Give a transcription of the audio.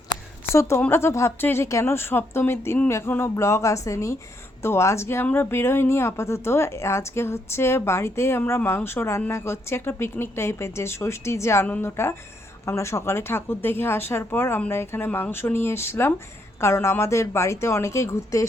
So তোমরা তো ভাবছোই যে কেন সপ্তমীর দিন এখনও ব্লগ আসেনি। তো আজকে আমরা বেরোইনি আপাতত। আজকে হচ্ছে বাড়িতেই আমরা মাংস রান্না করছি, একটা পিকনিক টাইপের, যে ষষ্ঠীর যে আনন্দটা। আমরা সকালে ঠাকুর দেখে আসার পর আমরা এখানে মাংস নিয়ে এসেছিলাম, কারণ আমাদের বাড়িতে অনেকেই ঘুরতে।